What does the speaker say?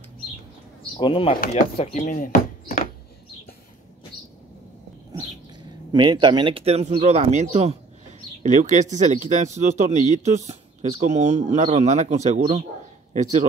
Con unos martillazos aquí, miren. Miren, también aquí tenemos un rodamiento. Le digo que este se le quitan estos dos tornillitos. Es como una rondana con seguro. Este